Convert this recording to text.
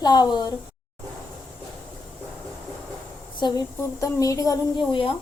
Flower. चवीपुरतं मीठ घालून घेऊया.